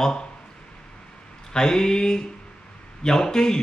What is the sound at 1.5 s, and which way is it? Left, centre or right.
Speech, centre.